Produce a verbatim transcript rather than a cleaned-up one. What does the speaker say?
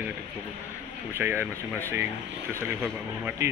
Kepercayaan masing-masing, kita saling hormat menghormati.